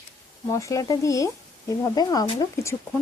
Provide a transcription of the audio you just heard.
মশলাটা দিয়ে এভাবে আবারও কিছুক্ষণ।